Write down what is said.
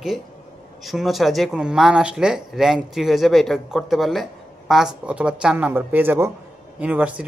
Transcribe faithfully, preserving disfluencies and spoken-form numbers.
কি শূন্য ছাড়া যে কোনো মান আসলে র্যাঙ্ক থ্রি হয়ে যাবে। এটা করতে পারলে পাঁচ অথবা চার নাম্বার পেয়ে যাব। ইউনিভার্সিটি।